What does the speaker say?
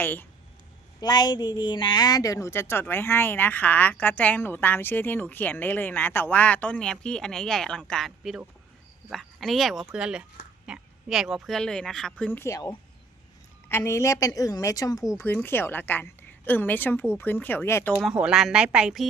ไล่ดีๆนะ เดี๋ยวหนูจะจดไว้ให้นะคะ ก็แจ้งหนูตามชื่อที่หนูเขียนได้เลยนะ แต่ว่าต้นเนี้ยพี่อันนี้ใหญ่อลังการพี่ดู เห็นปะอันนี้ใหญ่กว่าเพื่อนเลย เนี่ยใหญ่กว่าเพื่อนเลยนะคะ พื้นเขียว อันนี้เรียกเป็นอึ่งเม็ดชมพูพื้นเขียวละกัน อึ่งเม็ดชมพูพื้นเขียวใหญ่โตมโหฬารได้ไปพี่